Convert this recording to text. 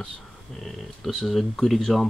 This is a good example.